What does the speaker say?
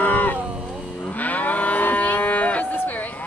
It goes this way, right?